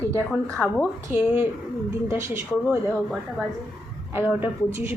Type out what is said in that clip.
এটা এখন খাবো, খেয়ে দিনটা শেষ করবো। ওই দেখো কটা বাজে, 11:25।